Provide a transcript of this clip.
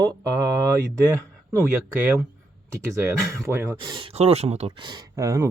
А йде, ну, як КМ, тільки ЗН. Поняли? Хороший мотор. Ну,